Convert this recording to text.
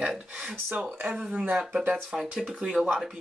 So other than that, but that's fine. Typically, a lot of people.